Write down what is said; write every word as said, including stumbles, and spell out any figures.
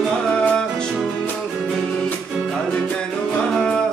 আসোনি, কাল কেন?